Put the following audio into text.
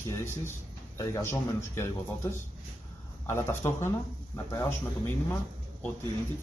Επιχειρήσεις, εργαζόμενους και εργοδότες, αλλά ταυτόχρονα να περάσουμε το μήνυμα ότι η ελληνική